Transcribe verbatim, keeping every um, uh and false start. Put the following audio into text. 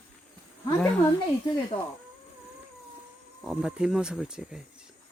한참 없네, 이쪽에도. 엄마 뒷모습을 찍어야지.